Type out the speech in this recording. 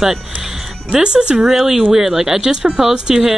But this is really weird. Like, I just proposed to him.